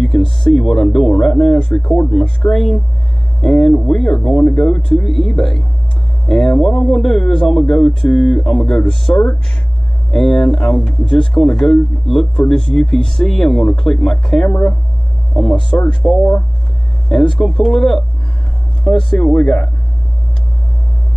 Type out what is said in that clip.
You can see what I'm doing. Right now it's recording my screen, and we are going to go to eBay. And what I'm going to do is I'm going to go to search, and I'm just going to go look for this UPC. I'm going to click my camera on my search bar, and it's going to pull it up. Let's see what we got.